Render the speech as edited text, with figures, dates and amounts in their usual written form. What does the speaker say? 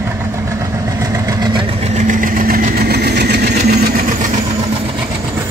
(no speech)